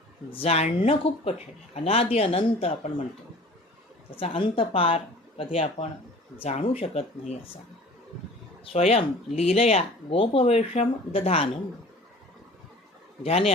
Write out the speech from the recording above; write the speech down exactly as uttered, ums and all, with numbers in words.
जाणणं खूप कठीण आहे. अनादी अनंत आपण म्हणतो, त्याचा अंतपार कधी आपण जाणू शकत नाही असा. स्वयं लीलया गोपवेशम दधानम, ज्याने.